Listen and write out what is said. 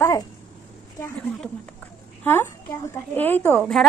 হ্যাঁ। নাটক নাটক। হ্যাঁ, এই তো ভেড়া।